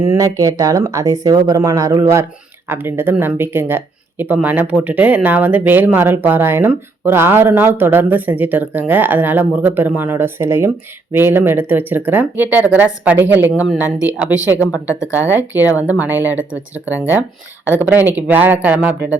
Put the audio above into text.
என்ன கேட்டாலும் அதை சிவபெருமான் அருள்வார் அப்படின்றதும் நம்பிக்கைங்க. இப்போ மனை போட்டுட்டு நான் வந்து வேல்மாறல் பாராயணம் ஒரு 6 நாள் தொடர்ந்து செஞ்சுட்டு இருக்கேங்க. அதனால் முருகப்பெருமானோட சிலையும் வேலும் எடுத்து வச்சிருக்கிறேன். கிட்ட இருக்கிற ஸ்படிகலிங்கம் நந்தி அபிஷேகம் பண்ணுறதுக்காக கீழே வந்து மனையில் எடுத்து வச்சிருக்கிறேங்க. அதுக்கப்புறம் இன்னைக்கு வியாழக்கிழமை அப்படின்றது.